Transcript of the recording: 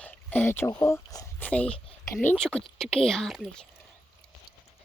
Чого цей камінчик от такий гарний?